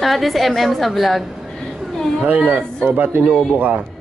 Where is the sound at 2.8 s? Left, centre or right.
Right.